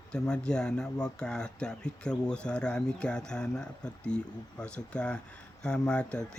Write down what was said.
ca maccā navakā ca bhikkhavo sārāmikā dānapatī upāsakā, gāmā ca